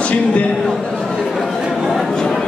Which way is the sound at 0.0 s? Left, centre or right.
Left.